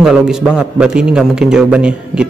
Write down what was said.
Nggak logis banget, berarti ini nggak mungkin jawabannya gitu.